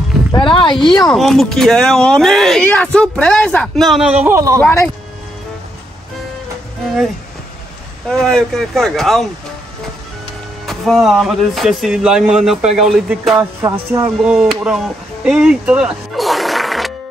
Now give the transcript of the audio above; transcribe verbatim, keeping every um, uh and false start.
Peraí, homem. Como que é, homem? Peraí, a surpresa. Não, não, não vou logo. Guarda. Ai, ai, eu quero cagar, homem. Vá, meu Deus, esqueci de lá, mano, eu pegar o leite de cachaça e agora, homem. Eita.